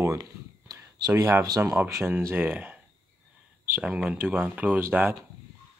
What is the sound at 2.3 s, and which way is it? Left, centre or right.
Speech, centre.